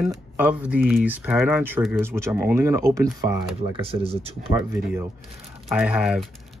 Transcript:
Of these Paradigm Triggers, which I'm only going to open 5, like I said, is a two-part video. I have